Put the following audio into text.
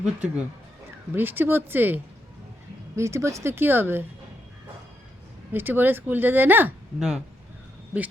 বৃষ্টি পড়ছে। বৃষ্টি পড়ছে তো কী হবে? বৃষ্টি পড়ে স্কুল যাওয়া যায় না? না। বৃষ্টি।